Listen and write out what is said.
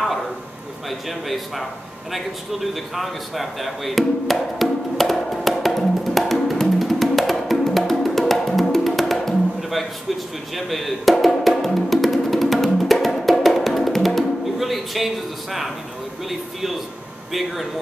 Louder with my djembe slap, and I can still do the conga slap that way. But if I switch to a djembe, it really changes the sound, you know, it really feels bigger and more.